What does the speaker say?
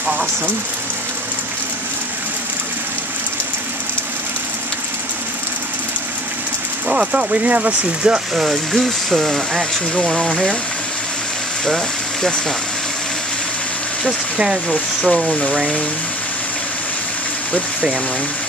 Awesome. Well, I thought we'd have us some goose action going on here, but guess not. Just a casual stroll in the rain with the family.